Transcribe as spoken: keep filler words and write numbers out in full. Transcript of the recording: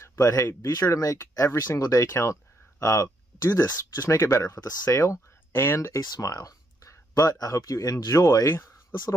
But hey, be sure to make every single day count. Uh, do this. Just make it better with a sail and a smile. But I hope you enjoy this little